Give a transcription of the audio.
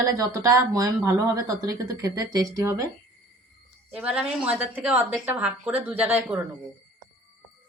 তাহলে যতটা ময়াম ভালো হবে ততটাই কিন্তু খেতে টেস্টি হবে। এবার আমি ময়দার থেকে অর্ধেকটা ভাগ করে দু জায়গায় করে নেবো।